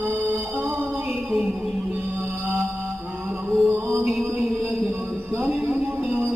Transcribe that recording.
آذيتمونا وعلى الله فليتوكل المتوكلون.